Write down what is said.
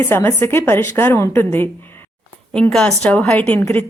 సమస్యకి పరిష్కారం ఉంటుంది. ఇంకా stove height increase.